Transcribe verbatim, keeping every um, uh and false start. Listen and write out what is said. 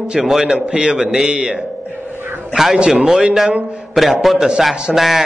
ជាមួយនឹងភាវនា ហើយជាមួយនឹងព្រះពុទ្ធសាសនា។